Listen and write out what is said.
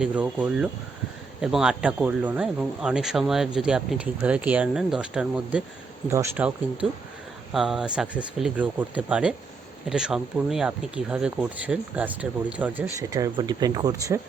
Grow করলো এবং 8টা করলো না। এবং অনেক সময় যদি আপনি ঠিকভাবে কেয়ার নেন, 10টার মধ্যে 10টাও কিন্তু সাকসেসফুলি গ্রো করতে পারে। এটা সম্পূর্ণই আপনি কিভাবে করছেন গাছটার পরিচর্যা সেটার উপর ডিপেন্ড করছে।